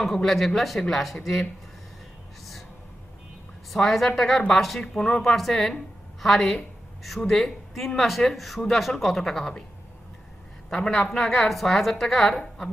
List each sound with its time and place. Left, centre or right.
0.0 s speech: centre
3.7 s a woman's voice: centre
10.8 s a woman's voice: centre